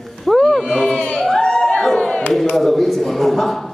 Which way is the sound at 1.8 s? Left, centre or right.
Centre.